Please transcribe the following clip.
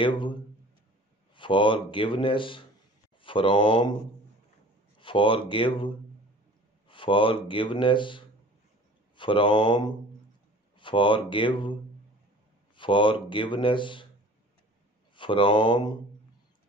Forgiveness from, forgive, forgiveness from, forgive, forgiveness from.